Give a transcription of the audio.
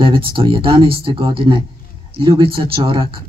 1911. godine Ljubica Čorak.